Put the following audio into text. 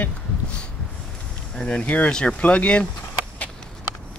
And then here is your plug-in.